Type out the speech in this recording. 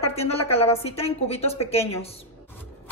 Partiendo la calabacita en cubitos pequeños.